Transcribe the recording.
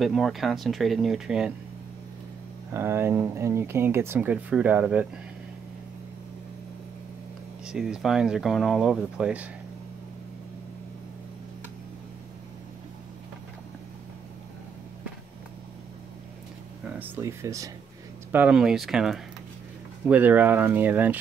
Bit more concentrated nutrient, and you can get some good fruit out of it. You see these vines are going all over the place. This leaf is, its bottom leaves kind of wither out on me eventually.